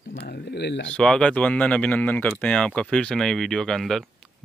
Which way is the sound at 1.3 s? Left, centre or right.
Left.